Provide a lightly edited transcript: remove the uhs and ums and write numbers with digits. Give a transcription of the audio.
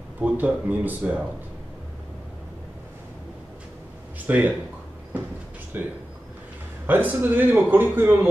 Puta minus V out. Što je jednako. Što je jednako. Hajde sada da vidimo koliko imamo.